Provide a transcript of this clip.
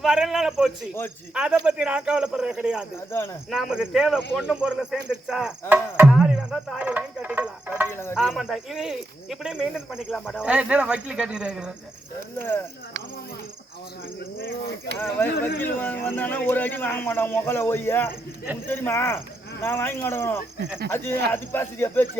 வரனால போச்சு. போச்சு. அத பத்தி நான் கவலைப்படுறது கிடையாது. அதானே. நமக்கு தேவை பொண்ணும் பொருளை சேர்ந்துருச்சா, தாலி வந்தா தாலி வாங்கி கட்டிக்கலாம். கட்டிக்கலாம், கட்டிக்கலாம். ஆமாண்டா, இது இப்படியே மெயின்டைன் பண்ணிக்கலாம் மேடம். ஏய், என்னடா வக்கீல் கேட்டுக்கிறாங்க? இல்ல. வக்கீல் வந்தானா ஒரு அடி வாங்க மாட்டான் மொக்கல ஒய்ய. உனக்கு தெரியுமா? நான் வாங்கி கிடக்கணும். அது அது பேசுறியா பேச்சு?